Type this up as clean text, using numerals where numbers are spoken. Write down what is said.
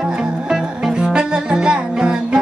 La la la la.